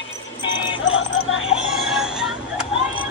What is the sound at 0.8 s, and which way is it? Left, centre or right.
Music, left.